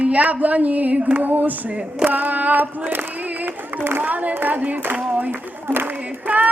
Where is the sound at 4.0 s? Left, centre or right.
Right.